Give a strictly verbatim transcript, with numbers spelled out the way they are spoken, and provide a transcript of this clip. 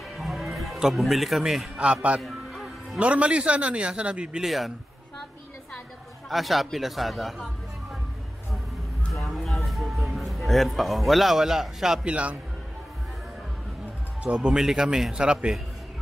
Ito, bumili kami. Apat. Normally, saan ano yan? Saan nabibili yan? Shopee, Lazada po. Ah, Shopee, Lazada. Ayan pa oh. Wala, wala. Shopee lang. So, bumili kami. Sarap eh.